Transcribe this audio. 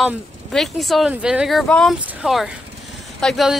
Baking soda and vinegar bombs, or like they'll